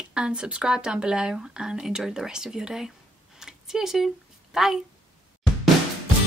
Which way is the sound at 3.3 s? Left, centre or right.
Centre.